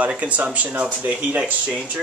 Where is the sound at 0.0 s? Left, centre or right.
Right.